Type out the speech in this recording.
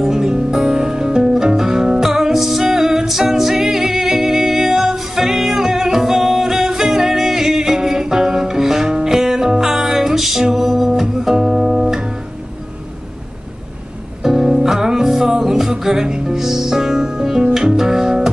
Me. Uncertainty of feeling for divinity, and I'm sure I'm falling for grace.